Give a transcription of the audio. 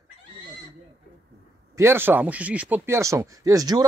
Pierwsza, musisz iść pod pierwszą. Jest dziura.